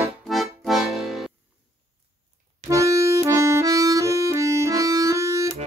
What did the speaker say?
(no speech)